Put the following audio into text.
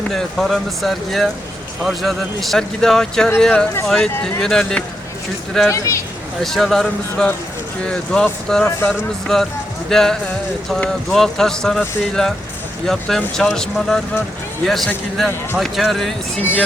Paramı sergiye harcadım. Sergide Hakkari'ye ait yönelik kültürel eşyalarımız var, doğa fotoğraflarımız var. Bir de doğal taş sanatıyla yaptığım çalışmalar var. Diğer şekilde Hakkari simge.